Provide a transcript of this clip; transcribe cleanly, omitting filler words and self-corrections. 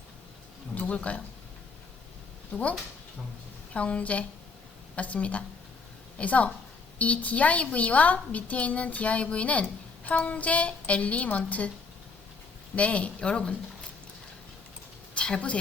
누굴까요? 누구? 형제. 맞습니다. 그래서 이 div와 밑에 있는 div는 형제 element. 네, 여러분. 잘 보세요.